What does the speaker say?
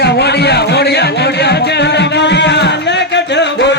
ஓடியா ஓடியா ஓடியா.